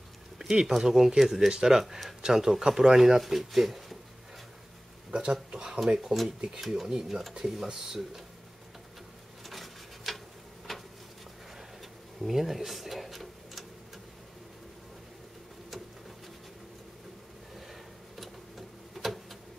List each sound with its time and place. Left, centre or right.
0.5 s speech: centre
5.1 s speech: right
5.9 s speech: centre
9.4 s a sound: centre
12.2 s drawer open or close: centre
19.0 s a sound: centre